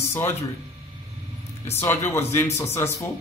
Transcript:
Surgery. The surgery was deemed successful.